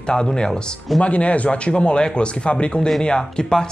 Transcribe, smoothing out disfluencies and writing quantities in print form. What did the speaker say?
Nelas. O magnésio ativa moléculas que fabricam DNA, que